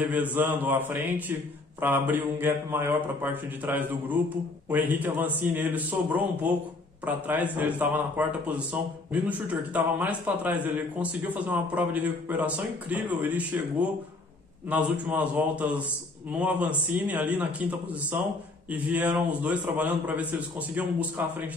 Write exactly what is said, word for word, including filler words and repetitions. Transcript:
Revezando à frente para abrir um gap maior para a parte de trás do grupo. O Henrique Avancini, ele sobrou um pouco para trás, ele estava na quarta posição. O Nino Schurter, que estava mais para trás, ele conseguiu fazer uma prova de recuperação incrível, ele chegou nas últimas voltas no Avancini, ali na quinta posição, e vieram os dois trabalhando para ver se eles conseguiam buscar a frente.